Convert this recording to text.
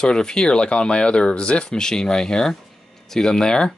Sort of here, like on my other Ziff machine right here. See them there?